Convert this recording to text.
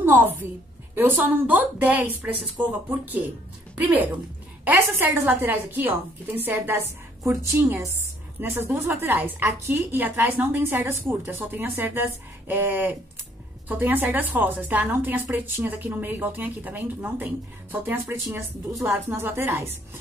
9. Eu só não dou 10 pra essa escova, por quê? Primeiro, essas cerdas laterais aqui, ó, que tem cerdas curtinhas nessas duas laterais. Aqui e atrás não tem cerdas curtas, só tem as cerdas, rosas, tá? Não tem as pretinhas aqui no meio igual tem aqui, tá vendo? Não tem. Só tem as pretinhas dos lados nas laterais.